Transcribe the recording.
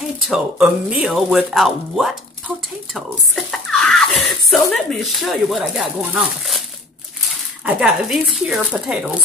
A meal without what? Potatoes. So let me show you what I got going on. I got these here potatoes.